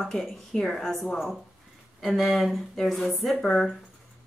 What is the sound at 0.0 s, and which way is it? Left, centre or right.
A woman's voice, centre.